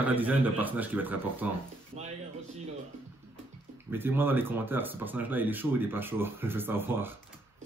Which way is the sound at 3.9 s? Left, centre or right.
Centre.